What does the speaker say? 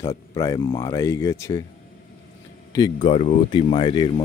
অর্থাৎ প্রায় মারাই গেছে, ঠিক গর্ভবতী মায়েদের।